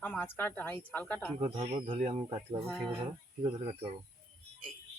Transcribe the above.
মাছ কাটা, এই ছাল কাটা। কি করে ধরবো? ধরলে আমি কাটতে পারবো। কি করে ধরো? কি করে ধরে কাটতে পারবো?